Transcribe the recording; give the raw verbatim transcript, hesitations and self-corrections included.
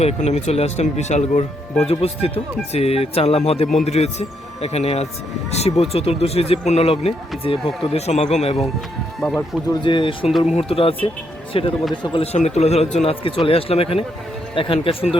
এখন আমি চলে আসলাম বিশালগড় বজবস্থিত যে চানলা মহাদেব মন্দির রয়েছে। এখানে আজ শিব চতুর্দশীর যে পূর্ণলগ্নে যে ভক্তদের সমাগম এবং বাবার পুজোর যে সুন্দর মুহূর্তটা আছে, সেটা তোমাদের সকলের সামনে তুলে ধরার জন্য আজকে চলে আসলাম এখানে। এখানকার সুন্দর।